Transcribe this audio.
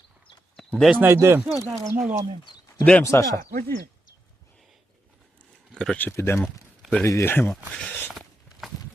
Десь знайдемо. Що зараз наломимо? Йдемо, Саша. Ході. Коротше, підемо, перевіримо.